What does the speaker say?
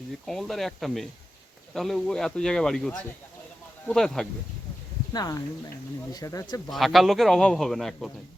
যে কমলদার একটা মেয়ে, তাহলে ও এত জায়গায় বাড়ি করছে, কোথায় থাকবে? না, মানে বিষয়টা হচ্ছে থাকার লোকের অভাব হবে না এক কথায়।